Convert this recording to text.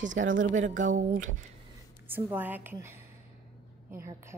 She's got a little bit of gold, some black in her coat.